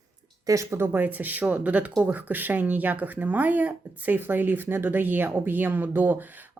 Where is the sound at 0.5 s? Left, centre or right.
Right.